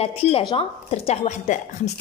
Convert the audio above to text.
الثلاجة ترتاح واحد 5.